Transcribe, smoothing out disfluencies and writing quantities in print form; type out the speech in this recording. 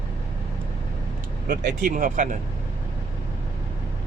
รถไอทิมครับคันนั้น